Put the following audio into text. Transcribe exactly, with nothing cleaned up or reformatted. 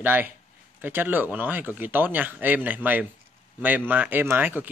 Đây, cái chất lượng của nó thì cực kỳ tốt nha, êm này, mềm, mềm mà êm ái cực kỳ.